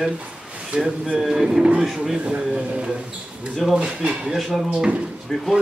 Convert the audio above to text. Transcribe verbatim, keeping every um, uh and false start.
שהם קיבלו אישורים וזה לא מספיק. ויש לנו בכל